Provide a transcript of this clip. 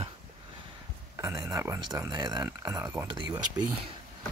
And then that runs down there then, and that'll go onto the USB.